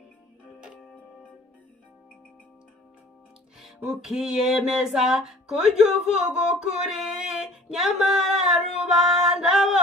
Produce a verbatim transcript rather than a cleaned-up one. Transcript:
Ukiyemeza kujya uvuga ukuri, nyamara rubanda.